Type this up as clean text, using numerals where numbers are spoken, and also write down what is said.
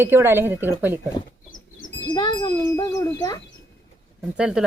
केवढं आले तिकडे पलीकडं. बघ मग, बघडू का? चल तुला.